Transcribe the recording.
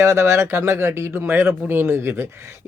வேற கண்ணை காட்டிக்கிட்டு மயிரை புண்ணின்னு இருக்குது.